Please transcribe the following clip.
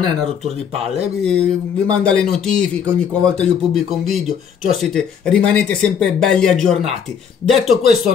È una rottura di palle, vi manda le notifiche ogni volta io pubblico un video, cioè rimanete sempre belli aggiornati. Detto questo,